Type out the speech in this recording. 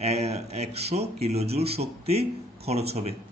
100 kilojoule শক্তি খরচ হবে।